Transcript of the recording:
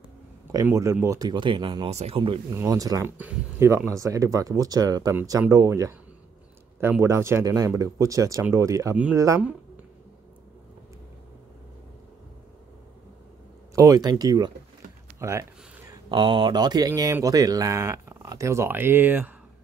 Quay một lượt một thì có thể là nó sẽ không được ngon cho lắm. Hy vọng là sẽ được vào cái voucher tầm 100 đô nhỉ. Đang mùa downtrend thế này mà được voucher 100 đô thì ấm lắm. Ôi, thank you rồi. Đấy. Đó thì anh em có thể là theo dõi.